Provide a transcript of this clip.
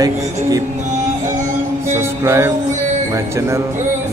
Keep subscribe my channel.